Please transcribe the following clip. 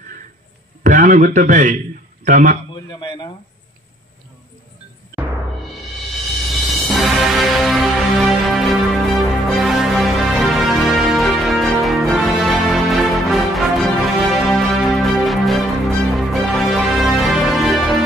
Fan గుర్తుపై తమ అమూల్యమైన.